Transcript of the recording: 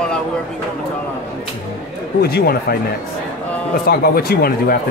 Out whoever you want to call out. Who would you want to fight next? Let's talk about what you want to do after.